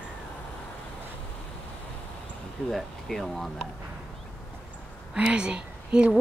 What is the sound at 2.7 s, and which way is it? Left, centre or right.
Speech, centre.